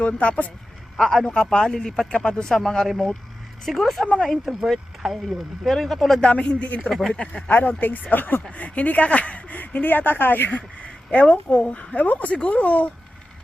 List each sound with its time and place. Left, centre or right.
0.0 s speech: left
0.9 s a man's voice: centre
2.5 s speech: centre
4.0 s speech: left
4.3 s speech: centre
6.3 s speech: left
7.5 s speech: left
10.8 s a woman's voice: left
11.9 s speech: left